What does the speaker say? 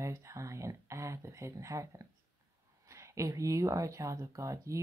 Most High and heirs of his inheritance. If you are a child of God, you